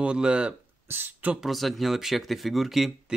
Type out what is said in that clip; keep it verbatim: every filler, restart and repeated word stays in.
Tohle sto procent lepší jak ty figurky. Ty.